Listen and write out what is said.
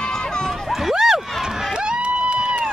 Woo!